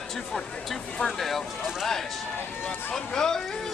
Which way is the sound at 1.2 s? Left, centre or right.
Centre.